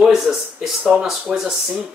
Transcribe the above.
Coisas estão nas coisas simples.